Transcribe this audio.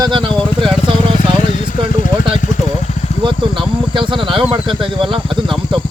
ನಾವು ಅವ್ರ ಹತ್ರ 2000 1000 ಈಸ್ಕೊಂಡು ಓಟ್ ಹಾಕ್ಬಿಟ್ಟು ಇವತ್ತು ನಮ್ಮ ಕೆಲಸನ ನಾವೇ ಮಾಡ್ಕೊತಾ ಇದೀವಲ್ಲ, ಅದು ನಮ್ಮ ತಪ್ಪು.